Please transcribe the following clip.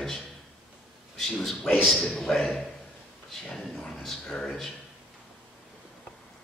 She was wasted away, but she had enormous courage.